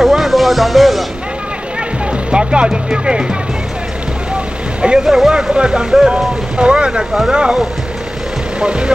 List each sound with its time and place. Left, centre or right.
0.0 s music: centre
2.3 s speech: right
5.0 s speech: centre
5.6 s speech: right
8.5 s speech: right